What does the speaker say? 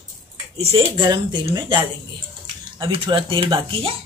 इसे गरम तेल में डालेंगे। अभी थोड़ा तेल बाकी है।